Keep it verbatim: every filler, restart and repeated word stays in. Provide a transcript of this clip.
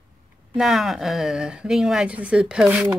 那呃，另外就是喷雾。